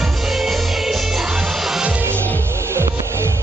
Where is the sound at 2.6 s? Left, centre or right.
Right.